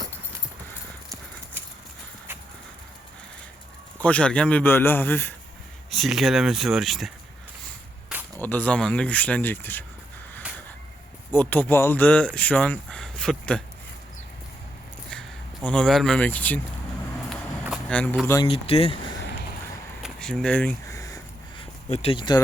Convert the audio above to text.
Koşarken bir böyle hafif silkelemesi var işte. O da zamanla güçlenecektir. O topu aldı, şu an fırttı. Ona vermemek için. Yani buradan gitti. Şimdi evin öteki tarafı.